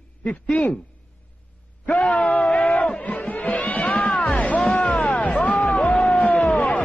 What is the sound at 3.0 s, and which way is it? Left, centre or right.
Music, left.